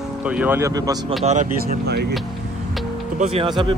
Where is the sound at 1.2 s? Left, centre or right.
Right.